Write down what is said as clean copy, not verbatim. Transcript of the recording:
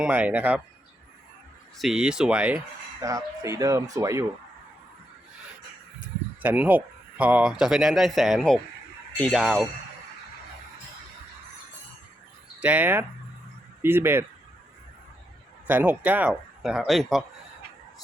ใหม่นะครับ สีสวยนะครับ สีเดิมสวยอยู่160,000พอจัดไฟแนนซ์ได้160,000ฟรีดาวน์แจ๊สปี11 169,000นะครับ เอ้ยพอ